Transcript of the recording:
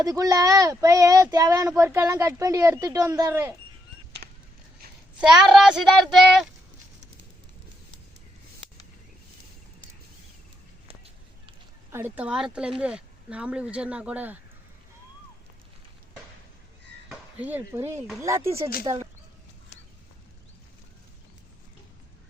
அதுக்குள்ள போய் தேவையான பொருட்கள்லாம் கட் பண்ணி எடுத்துட்டு வந்துடுறேன். சேர்ரா சித்தார்த்து. அடுத்த வாரத்துலேருந்து நாமளும் விஜயண்ணா கூட பொரியல் பொரியல் எல்லாத்தையும் செஞ்சு தரேன்.